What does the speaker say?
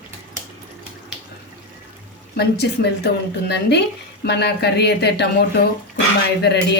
మంచి స్మెల్తో ఉంటుందండి. మన కర్రీ అయితే టమోటో కుర్మా అయితే రెడీ.